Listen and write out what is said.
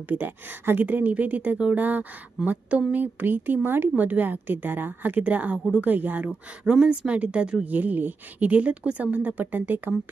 ಹಬ್ಬಿದೆ. ಹಾಗಿದ್ರೆ ನಿವೇದಿತಾ ಗೌಡ ಮತ್ತೊಮ್ಮೆ ಪ್ರೀತಿ ಮಾಡಿ ಮದುವೆ ಆಗ್ತಿದ್ದಾರಾ? ಹಾಗಿದ್ರೆ ಆ ಹುಡುಗ ಯಾರು? ರೊಮ್ಯಾನ್ಸ್ ಮಾಡಿದ್ದಾದ್ರೂ ಎಲ್ಲಿ? ಇದೆಲ್ಲದಕ್ಕೂ ಸಂಬಂಧಪಟ್ಟಂತೆ.